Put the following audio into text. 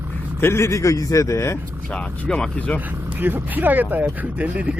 델리리그 2세대. 자, 기가 막히죠? 귀에서 피나겠다, 야. 그 델리리그.